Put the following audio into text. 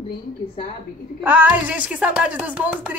Drink, sabe? E fica Ai, gente, que saudade dos bons drinks.